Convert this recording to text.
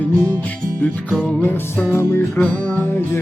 Ніч під колесами грає.